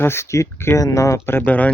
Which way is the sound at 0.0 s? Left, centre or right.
Left.